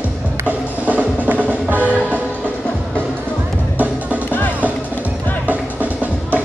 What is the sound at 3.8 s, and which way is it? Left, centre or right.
Music, right.